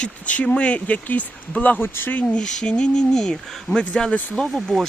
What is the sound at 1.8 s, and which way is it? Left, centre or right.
Speech, left.